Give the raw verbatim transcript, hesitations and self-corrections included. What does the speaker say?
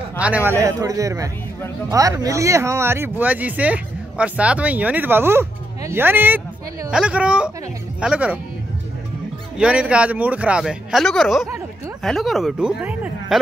आने वाले हैं थोड़ी देर में। और मिलिए हमारी बुआ जी से और साथ में योनित बाबू। योनित हेलो करो, हेलो करो। योनित का आज मूड खराब है। हेलो करो, हेलो करो बेटू, हेलो।